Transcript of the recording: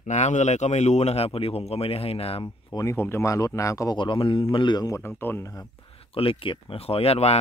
น้ำหรืออะไรก็ไม่รู้นะครับ พอดีผมก็ไม่ได้ให้น้ำวันนี้ผมจะมารดน้ำก็ปรากฏว่ามันเหลืองหมดทั้งต้นนะครับ ก็เลยเก็บขออนุญาตวาง